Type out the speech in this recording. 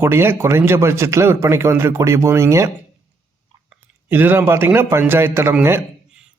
கூடிய குறைஞ்ச பட்ஜெட்டில் விற்பனைக்கு வந்திருக்கக்கூடிய பூமிங்க. இதுதான் பார்த்தீங்கன்னா பஞ்சாயத்து இடம்ங்க.